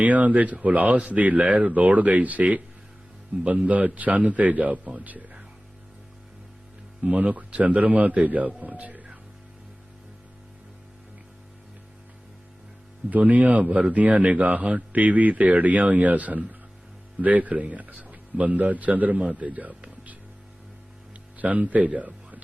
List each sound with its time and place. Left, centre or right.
0.0 s speech: right
7.0 s speech: right
13.1 s a man's voice: right
21.3 s speech: right